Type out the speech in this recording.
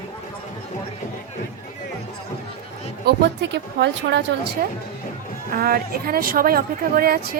ওপর থেকে ফল ছোঁড়া চলছে, আর এখানে সবাই অপেক্ষা করে আছে।